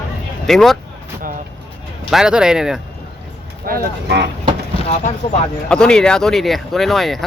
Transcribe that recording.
เต็มรถ ครับ รายละเท่าไหร่เนี่ย 5,000 กว่าบาทนี่ เอาตัวนี้เดี๋ยว เอาตัวนี้เดี๋ยว ตัวน้อยๆ เนี่ย